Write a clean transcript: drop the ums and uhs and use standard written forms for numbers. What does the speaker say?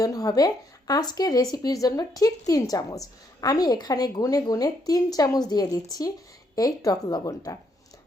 হবে আজকের রেসিপির জন্য ঠিক 3 চামচ। আমি এখানে গুনে গুনে 3 চামচ দিয়ে দিচ্ছি এই টক লবণটা।